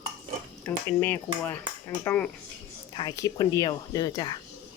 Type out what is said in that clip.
ทั้งเป็นแม่ครัว ทั้งต้องถ่ายคลิปคนเดียวเด้อจ้ะ